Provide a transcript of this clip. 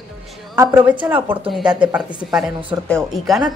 Aprovecha la oportunidad de participar en un sorteo y gana.